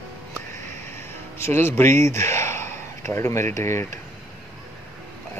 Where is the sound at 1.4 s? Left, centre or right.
Left.